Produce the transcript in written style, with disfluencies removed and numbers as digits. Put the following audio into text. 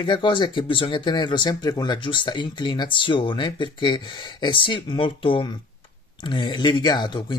L'unica cosa è che bisogna tenerlo sempre con la giusta inclinazione, perché è sì molto levigato, quindi.